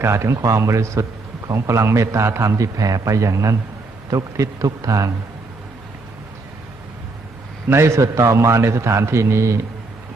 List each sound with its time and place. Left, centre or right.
0.0 s a man's voice: right
2.5 s speech: right
4.1 s a man's voice: right
7.7 s a man's voice: right